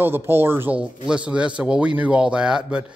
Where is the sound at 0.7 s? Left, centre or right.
Centre.